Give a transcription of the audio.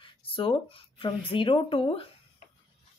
So from 0 to